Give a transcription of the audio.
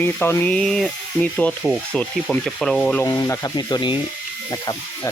ตอนนี้มีตัวถูกสุดที่ผมจะโปรลงนะครับ มีตัวนี้นะครับ